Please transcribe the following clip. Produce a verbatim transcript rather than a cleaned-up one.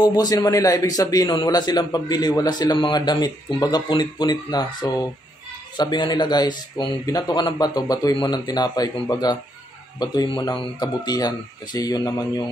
Ubusin naman nila, ibig sabihin nun, wala silang pambili, wala silang mga damit. Kumbaga punit-punit na. So, sabi nga nila guys, kung binato ka ng bato, batuin mo ng tinapay. Kumbaga, batuin mo ng kabutihan. Kasi yun naman yung